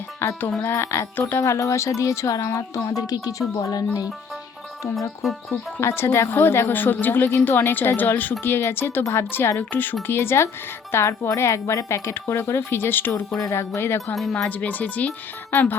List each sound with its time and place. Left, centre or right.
0.6 s a woman's voice: left
1.4 s speech: left
5.2 s speech: centre
5.8 s a woman's voice: left
10.9 s a woman's voice: left
14.2 s speech: centre
14.4 s speech: left